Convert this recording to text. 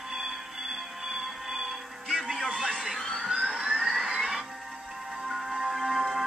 Give me your blessing.